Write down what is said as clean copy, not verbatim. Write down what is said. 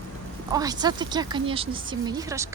Ой, це таке, звісно, з цими іграшками.